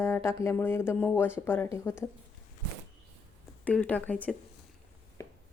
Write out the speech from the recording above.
टाकल्यामुळे एकदम मऊ असे पराठे होतात. तीळ टाकायचे.